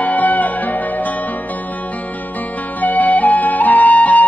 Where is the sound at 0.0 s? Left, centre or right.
Left.